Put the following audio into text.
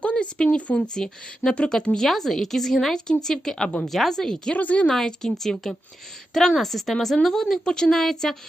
Виконують спільні функції, наприклад, м'язи, які згинають кінцівки, або м'язи, які розгинають кінцівки. Травна система земноводних починається.